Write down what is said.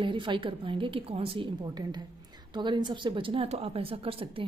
Clarify कर पाएंगे कि कौन सी इंपॉर्टेंट है। तो अगर इन सब से बचना है तो आप ऐसा कर सकते हैं।